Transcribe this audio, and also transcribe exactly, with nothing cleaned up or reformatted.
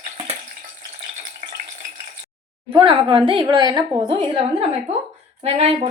இப்போது நமக்கு வந்து இவ்வளோ எண்ணெய் போதும். இதில் வந்து நம்ம இப்போது வெங்காயம் போட்டு.